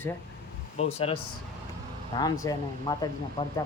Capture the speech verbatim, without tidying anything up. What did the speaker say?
છે. બહુ સરસ ધામ છે અને માતાજીના પરચા.